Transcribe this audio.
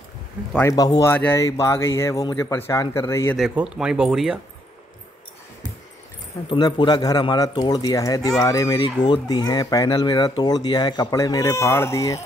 तुम्हारी बहू आ जाए, आ गई है, वो मुझे परेशान कर रही है। देखो तुम्हारी बहुरिया, तुमने पूरा घर हमारा तोड़ दिया है, दीवारें मेरी गोद दी हैं, पैनल मेरा तोड़ दिया है, कपड़े मेरे फाड़ दिए।